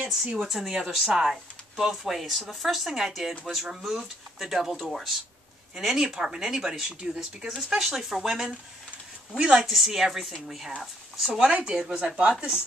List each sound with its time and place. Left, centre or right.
0.4 s speech: centre
5.8 s speech: centre